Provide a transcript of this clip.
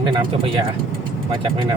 แม่น้ำเจ้าพระยา มาจากแม่น้ำ